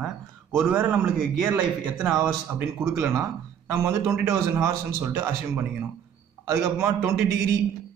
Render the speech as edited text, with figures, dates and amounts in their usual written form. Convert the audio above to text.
ஒருவேளை நம்மளுக்கு gear life எத்தனை ஹவர்ஸ் அப்படின்னு கொடுக்கலனா நம்ம வந்து 20,000 ஹவர்ஸ்ன்னு சொல்லிட்டு அசியூம் பண்ணிக்கணும். அதுக்கப்புறமா 20 டிகிரி.